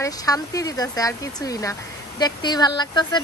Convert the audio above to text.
শান্তি দিতেছে, আর কিছুই না। দেখতেই ভালো লাগতেছে।